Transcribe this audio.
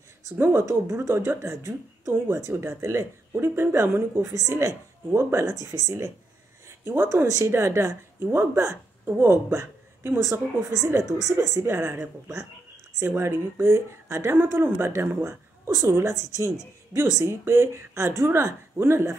Ṣùgbọ́n ìwọ tó burú tó ọjọ́ dájú tó ń hùwà tí ò dá tẹ́lẹ̀, o rí pé ńgbà mo ní kó fi sílẹ̀, ìwọ gbà láti fi sílẹ̀. Ìwọ tó ń ṣe dáadáa, ìwọ gbà, ìwọ ò gbà. Bí mo sọ pé kó fi sílẹ̀ tó, síbẹ̀síbẹ̀ ara rẹ kò gbà. Ṣé wàá rí wípé àdámọ́ t'Ọlọ́run bá dámọ́ wa, ó ṣòro láti change. Bí ó ṣe wípé àdúrà, òun náà la.